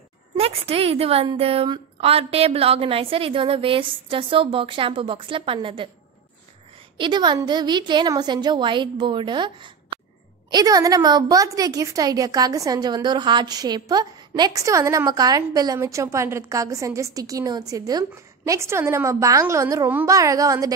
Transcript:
Next இது வந்து R table organiser. இது வந்து waste soap box, shampoo பாக்ஸில் பண்ணது. இது வந்து வீட்லேயே நம்ம செஞ்ச ஒயிட் போர்டு. இது வந்து நம்ம பர்த்டே கிஃப்ட் ஐடியாக்காக செஞ்ச வந்து ஒரு heart shape. Next வந்து நம்ம கரண்ட் பில்லை மிச்சம் பண்ணுறதுக்காக செஞ்ச ஸ்டிக்கி நோட்ஸ் இது. நெக்ஸ்ட் வந்து நம்ம பேங்க்ல வந்து ரொம்ப அழகாக வந்து.